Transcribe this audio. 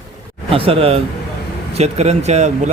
हां सर, शेतकऱ्यांच्या मुला.